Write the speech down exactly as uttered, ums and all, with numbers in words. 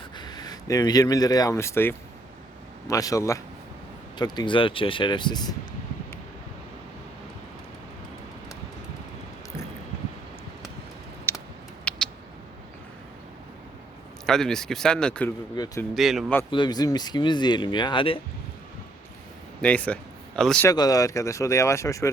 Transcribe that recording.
Ne bileyim yirmi liraya almış dayım. Maşallah. Çok da güzel uçuyor şerefsiz. Hadi miskim sen de kır götünü diyelim. Bak bu da bizim miskimiz diyelim ya. Hadi. Neyse. Alışacak o da arkadaş. O da yavaş yavaş böyle.